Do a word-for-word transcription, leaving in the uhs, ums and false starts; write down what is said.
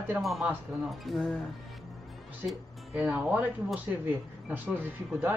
Ter uma máscara, não. É. Você, é na hora que você vê nas suas dificuldades.